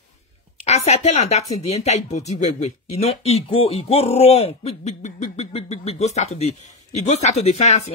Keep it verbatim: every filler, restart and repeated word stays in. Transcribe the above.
As I tell am that thing, the enter his body well well. You know, he go, he go wrong. Big, big, big, big, big, big, big, big. Go start to the, he go start to the finance.